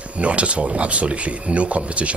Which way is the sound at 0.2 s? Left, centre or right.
Right.